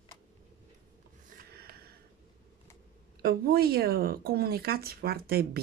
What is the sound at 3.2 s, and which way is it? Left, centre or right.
Speech, right.